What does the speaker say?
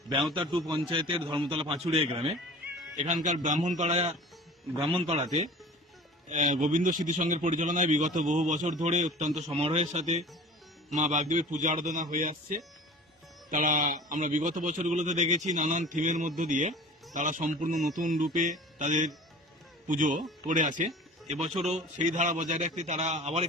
বেঁওতা 2 পঞ্চায়েতের ধর্মতলা পাঁচুড়িয়া গ্রামে এখানকার ব্রাহ্মণপাড়াতে গোবিন্দ স্মৃতি সংঘের পরিচালনায় বিগত বহু বছর ধরে অত্যন্ত সমারোহের সাথে মা বাগদেবীর পূজা আরাধনা হয়ে আসছে। আমরা বিগত বছরগুলোতে দেখেছি নানান থিমের মধ্য দিয়ে তারা সম্পূর্ণ নতুন রূপে তাদের পুজো করে আসে। এবছরও সেই ধারা বজায় রাখতে তারা আবার।